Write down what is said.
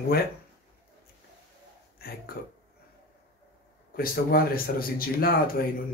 Ecco, questo quadro è stato sigillato, è in un